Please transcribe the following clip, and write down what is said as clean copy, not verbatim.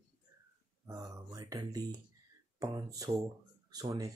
Vital D 500 सोने।